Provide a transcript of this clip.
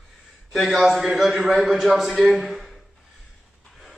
Okay guys, we're gonna go do rainbow jumps again.